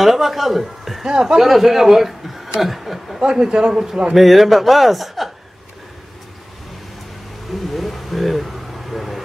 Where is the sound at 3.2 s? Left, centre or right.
Centre.